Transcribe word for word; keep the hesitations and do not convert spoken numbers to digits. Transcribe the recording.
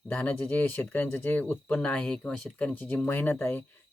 धानाचे जे शेतकऱ्यांचं जे उत्पन्न आहे किंवा शेतकऱ्यांची जी मेहनत आहे.